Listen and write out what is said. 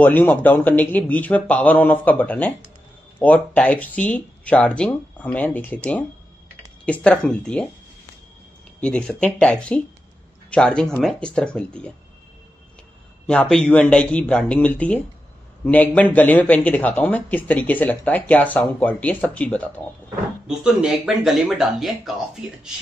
Volume up down करने के लिए बीच में power on off का बटन है और type C charging हमें देख लेते हैं इस तरफ मिलती है। ये देख सकते हैं type C charging हमें इस तरफ मिलती है। यहाँ पे U&I की ब्रांडिंग मिलती है। नेक बैंड गले में पहन के दिखाता हूं मैं किस तरीके से लगता है, क्या साउंड क्वालिटी है, सब चीज बताता हूं आपको। दोस्तों नेक बैंड गले में डाल लिया है, काफी अच्छी।